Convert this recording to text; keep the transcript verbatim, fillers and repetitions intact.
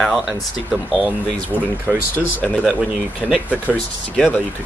Out and stick them on these wooden coasters, and that when you connect the coasters together, you could